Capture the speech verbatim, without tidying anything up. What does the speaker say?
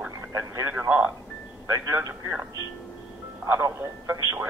Admit it or not, they judge appearance. I don't want facial